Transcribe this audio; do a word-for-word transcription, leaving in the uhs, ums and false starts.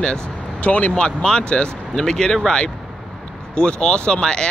Tony Mark Montes, let me get it right, who is also my